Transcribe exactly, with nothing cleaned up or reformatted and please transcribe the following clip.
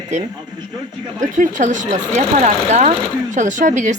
Etüt çalışması yaparak da çalışabilirsiniz.